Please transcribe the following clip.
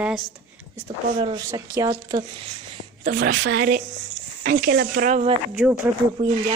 Test. Questo povero orsacchiotto dovrà fare anche la prova giù proprio qui in.